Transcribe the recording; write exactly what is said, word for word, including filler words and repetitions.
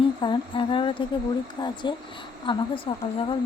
কারণ এগারোটা থেকে পরীক্ষা আছে, আমাকে সকাল সকাল।